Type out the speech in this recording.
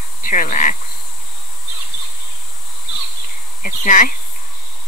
To relax. It's nice.